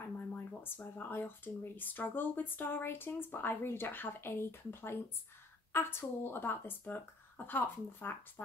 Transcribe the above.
In my mind whatsoever. I often really struggle with star ratings, but I really don't have any complaints at all about this book, apart from the fact that